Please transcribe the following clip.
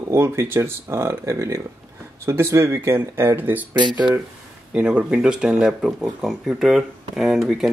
All features are available. So this way we can add this printer in our Windows 10 laptop or computer, and we can